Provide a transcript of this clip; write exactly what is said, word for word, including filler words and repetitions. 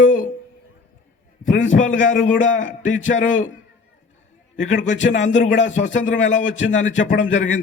Principal గారు కూడా, teacher, ఇక్కడికి వచ్చిన అందరూ కూడా స్వతంత్రం ఎలా వచ్చిందని చెప్పడం జరిగింది.